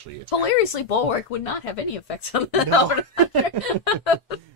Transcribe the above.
Hilariously, Bulwark would not have any effects on the No.